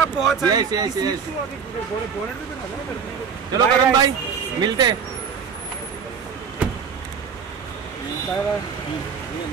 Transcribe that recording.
बहुत सारी। Yes. चलो करण भाई, मिलते हैं। Bye bye.